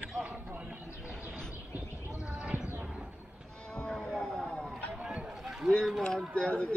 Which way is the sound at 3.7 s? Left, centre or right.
Centre.